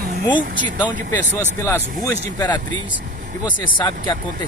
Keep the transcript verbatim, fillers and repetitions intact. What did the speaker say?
Multidão de pessoas pelas ruas de Imperatriz e você sabe o que aconteceu.